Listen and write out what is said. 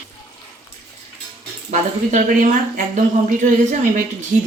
বাঁধাকপির তরকারি আমার একদম কমপ্লিট হয়ে গেছে। আমি এবার একটু ঘি।